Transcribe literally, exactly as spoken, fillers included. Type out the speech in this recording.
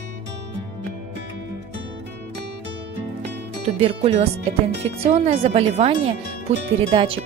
Туберкулез – это инфекционное заболевание, путь передачи.